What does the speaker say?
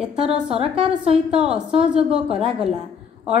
ଏଥର ସରକାର ସହିତ ଅସହଯୋଗ କରାଗଲା।